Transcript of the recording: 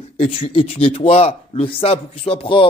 Et tu nettoies le sable pour qu'il soit propre.